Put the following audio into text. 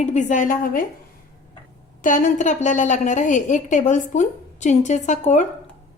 भिजायला हवे. त्यानंतर आपल्याला लागणार आहे 1 टेबलस्पून चिंचेचा कोळ.